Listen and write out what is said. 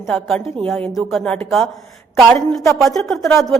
ಖಂಡನೀಯ ಎಂದು ಕರ್ನಾಟಕ ಕಾರ್ಯನಿರತ ಪತ್ರಕರ್ತರ ಧ್ವನಿ.